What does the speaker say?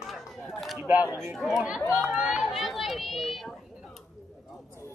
You battling in the corner. That's all right, lady.